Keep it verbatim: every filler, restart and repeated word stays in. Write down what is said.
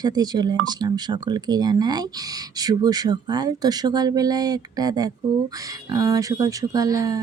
সাথে চলে আসলাম। সকলকে জানাই শুভ সকাল। তো সকালবেলায় একটা দেখো, সকাল সকাল।